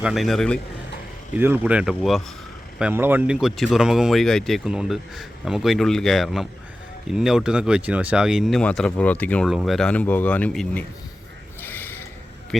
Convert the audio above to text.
കണ്ടെയ്നറുകൾ ഇതിൽ കൂടെ കേട്ടോ പോവുക. അപ്പോൾ നമ്മളെ വണ്ടിയും കൊച്ചി തുറമുഖം വഴി കയറ്റിയേക്കുന്നതുകൊണ്ട് നമുക്ക് അതിന്റെ ഉള്ളിൽ കയറണം. ഇന്ന ഔട്ട് എന്നൊക്കെ വെച്ചിരുന്നു, പക്ഷേ ആകെ ഇന്ന് മാത്രമേ പ്രവർത്തിക്കുന്നുള്ളൂ, വരാനും പോകാനും ഇന്ന്.